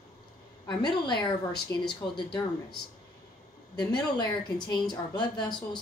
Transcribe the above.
Our middle layer of our skin is called the dermis. The middle layer contains our blood vessels.